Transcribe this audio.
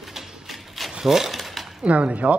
Zo, nou een gat.